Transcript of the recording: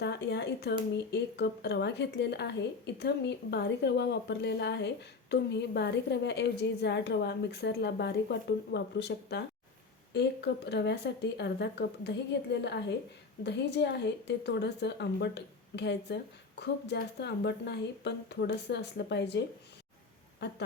आता या इथं मी 1 कप रवा घेतलेला आहे. इथं मी बारीक रवा वापरलेला आहे. तुम्ही बारीक रव्याऐवजी जाड रवा मिक्सरला बारीक वाटून वापरू शकता. 1 कप रव्यासाठी अर्धा कप दही घेतलेलं आहे. दही जे आहे ते थोडंसं आंबट घ्यायचं, खूप जास्त आंबट नाही पण थोडंसं असलं पाहिजे. आता.